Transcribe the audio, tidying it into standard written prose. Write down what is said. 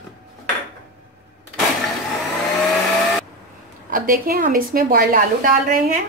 अब देखें हम इसमें बॉइल्ड आलू डाल रहे हैं।